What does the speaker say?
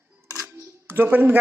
जोपर्यंत.